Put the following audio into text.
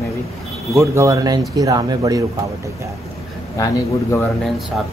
में भी। Good governance की राह में बड़ी रुकावटें क्या है, यानी गुड गवर्नेंस। आप।